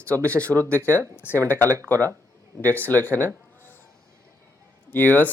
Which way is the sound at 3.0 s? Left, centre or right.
Left.